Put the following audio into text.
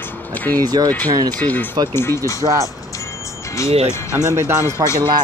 I think it's your turn as soon as the fucking beat just drop. Yeah. Like, I'm in McDonald's parking lot.